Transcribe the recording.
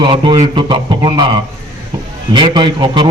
అటు ఇటు తప్పకుండా లేట్ అయితే ఒక.